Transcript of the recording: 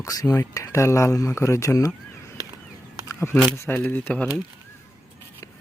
অক্সিমাইটটা লাল মাকড়ের জন্য, আপনারা চাইলে দিতে পারেন।